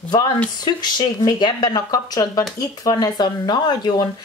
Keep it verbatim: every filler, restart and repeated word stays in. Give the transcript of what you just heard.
Van szükség még ebben a kapcsolatban, itt van ez a nagyon.